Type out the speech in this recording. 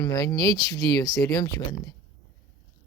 Niye çiftliği gösteriyorum ki ben de?